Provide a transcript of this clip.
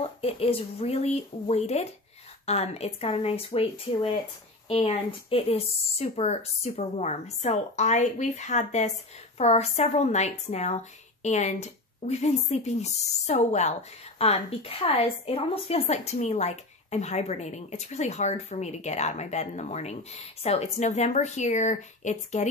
It is really weighted. It's got a nice weight to it, and it is super, super warm. So we've had this for several nights now, and we've been sleeping so well because it almost feels like to me like I'm hibernating. It's really hard for me to get out of my bed in the morning. So it's November here. It's getting